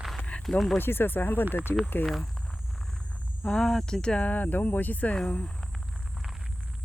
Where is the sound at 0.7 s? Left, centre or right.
Left.